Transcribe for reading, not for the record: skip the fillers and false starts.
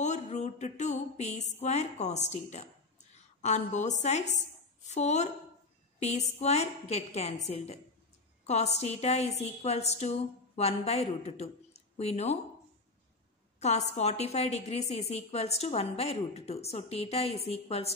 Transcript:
Root 2 p square cos theta. On both sides 4 p square get cancelled. Cos theta is equals to 1 by root 2. We know cos 45 degrees is equals to 1 by root 2. So theta is equals